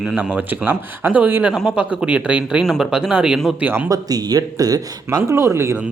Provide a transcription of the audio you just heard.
நம்ம வச்சுக்கலாம். அந்த வகையில் நம்ம பார்க்கக்கூடிய ட்ரெயின் நம்பர் 16858 மங்களூரில் இருந்து.